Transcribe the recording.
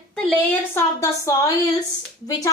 The layers of the soils which